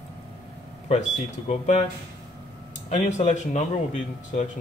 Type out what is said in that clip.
Press C to go back. And your selection number will be selection